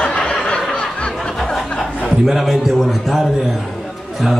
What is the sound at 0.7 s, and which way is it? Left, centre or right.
Snicker, left.